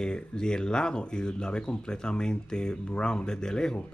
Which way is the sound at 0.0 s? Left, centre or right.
Centre.